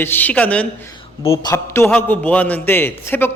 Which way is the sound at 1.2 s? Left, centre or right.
Left.